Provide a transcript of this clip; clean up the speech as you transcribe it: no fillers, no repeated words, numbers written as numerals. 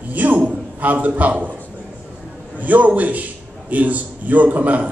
You have the power. Your wish is your command.